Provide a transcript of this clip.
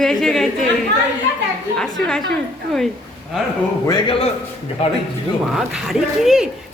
এসে গেছে, আসুক আসুক। কই? আর হয়ে গেল ঘাড়ে। মা, ঘাড়ে কি রে?